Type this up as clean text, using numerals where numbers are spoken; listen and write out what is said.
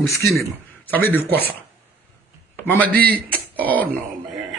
Miskine ma. Ça veut dire quoi, ça? Mamadi, oh non, mais.